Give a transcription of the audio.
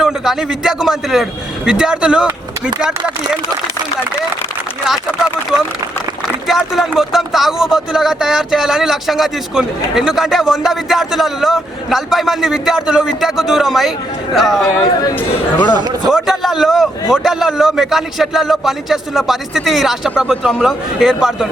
ఉండు కానీ విద్యకు మంత్రి లేడు. విద్యార్థులకు ఏం సూచిస్తుందంటే ఈ రాష్ట్ర ప్రభుత్వం విద్యార్థులను మొత్తం తాగుబోతులుగా తయారు చేయాలని లక్ష్యంగా తీసుకుంది. ఎందుకంటే 100 విద్యార్థులలో 40 మంది విద్యార్థులు విద్యకు దూరమై హోటళ్లలో మెకానిక్ షెడ్లలో పనిచేస్తున్న పరిస్థితి ఈ రాష్ట్ర ప్రభుత్వంలో ఏర్పడుతుంది.